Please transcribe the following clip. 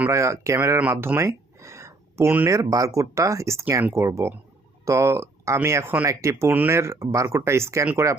আমরা ক্যামেরার মাধ্যমে পণ্যের বারকোডটা স্ক্যান করব। তো আমি এখন একটি পণ্যের বারকোডটা স্ক্যান করে।